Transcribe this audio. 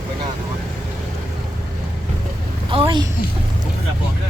ไปหน้านะวะ โอ้ย ผมอยากบอกด้วย